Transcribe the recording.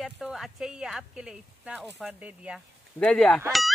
तो अच्छा ही है, आपके लिए इतना ऑफर दे दिया। दे दिया। आज।